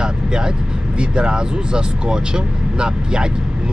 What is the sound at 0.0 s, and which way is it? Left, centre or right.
Vehicle, centre.